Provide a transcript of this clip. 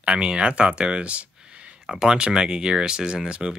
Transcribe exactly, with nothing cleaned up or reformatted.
I mean, I thought there was a bunch of Megaguiruses in this movie.